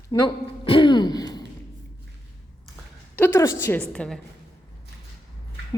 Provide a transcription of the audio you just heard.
Ну, тут розчистили.